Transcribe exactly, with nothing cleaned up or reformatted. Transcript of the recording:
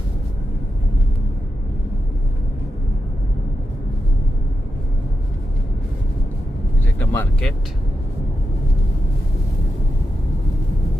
এটা একটা মার্কেট।